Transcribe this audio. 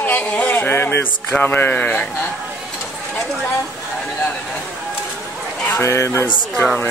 Train is coming. Train is coming.